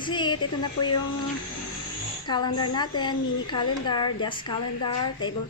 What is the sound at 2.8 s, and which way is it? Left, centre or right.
A woman's voice, centre.